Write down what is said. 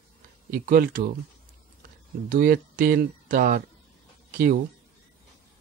Equal to 2-এর 3 তার Q.